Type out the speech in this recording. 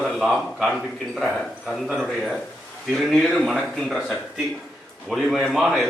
எல்லாம் காண்பிக்கின்ற கந்தனுடைய திருநீறு மணக்கின்ற சக்தி ஒளிமயமான.